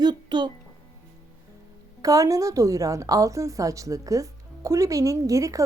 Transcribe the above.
Yuttu. Karnını doyuran altın saçlı kız kulübenin geri